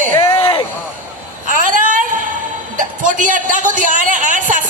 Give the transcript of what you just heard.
আঁরার ফটিয়ার ডাগদি আঁর চাচা